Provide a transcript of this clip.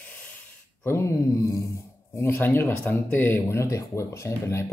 Fue unos años bastante buenos de juegos, ¿eh? En la época.